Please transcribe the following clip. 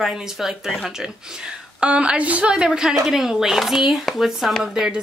Buying these for like $300. I just feel like they were kind of getting lazy with some of their designs.